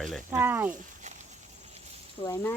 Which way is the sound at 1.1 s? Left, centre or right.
Centre.